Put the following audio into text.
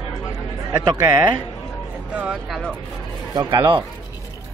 ¿Esto qué es? Esto es calor. Esto es calor.